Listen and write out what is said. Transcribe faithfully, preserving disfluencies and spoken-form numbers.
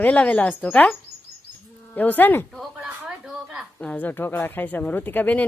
વેલા વેલા હસતો કા, એવું છે ને? ઢોકળા ખાય, ઢોકળા. હા, જો ઢોકળા ખાય છે. ઋતિકા બેન.